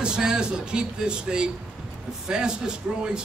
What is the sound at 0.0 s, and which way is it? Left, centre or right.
Speech, centre.